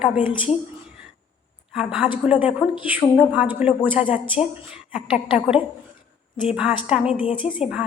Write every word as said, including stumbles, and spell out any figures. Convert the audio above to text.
বেলছি। আর ভাঁজগুলো দেখুন কি সুন্দর ভাঁজগুলো বোঝা যাচ্ছে একটা একটা করে। যে ভাঁজটা আমি দিয়েছি সেই ভাঁজ।